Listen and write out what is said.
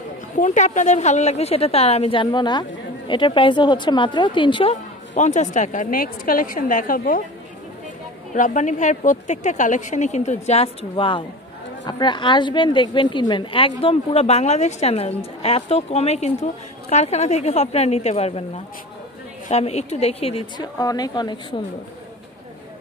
কোনটা আপনাদের ভালো লাগবে সেটা তার আমি জানবো না। এটার প্রাইসও হচ্ছে মাত্র 350 টাকা। নেক্সট কালেকশন দেখাবো। রব্বানী ভাইয়ের প্রত্যেকটা কালেকশনই কিন্তু জাস্ট ওয়াও। আপনারা আসবেন, দেখবেন, কিনবেন। একদম পুরো বাংলাদেশ চ্যালেঞ্জ, এত কমে কিন্তু কারখানা থেকে আপনারা নিতে পারবেন না। তো আমি একটু দেখিয়ে দিচ্ছি, অনেক অনেক সুন্দর।